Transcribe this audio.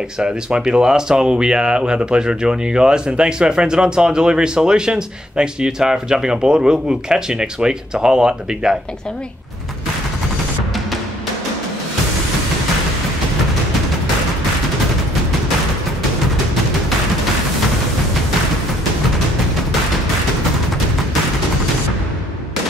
So this won't be the last time we'll have the pleasure of joining you guys. And thanks to our friends at On Time Delivery Solutions. Thanks to you, Tara, for jumping on board. We'll catch you next week to highlight the big day. Thanks, Henry.